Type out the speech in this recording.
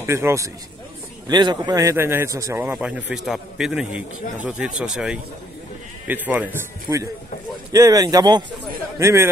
Preço pra vocês. Beleza? Acompanha a gente aí na rede social, lá na página do Face tá Pedro Henrique. Nas outras redes sociais aí, Pedro Florencio. Cuida. E aí, velhinho, tá bom? Primeiro.